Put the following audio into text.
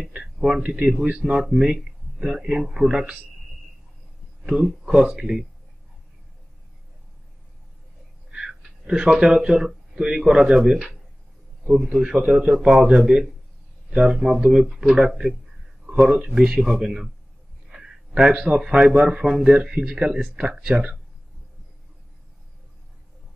Quantity which not make the end products too costly. সচরাচর তৈরি করা যাবে, তন্তু সচরাচর পাওয়া যাবে, যার মাধ্যমে প্রোডাক্টের খরচ বেশি হবে না। Types of fiber from their physical structure.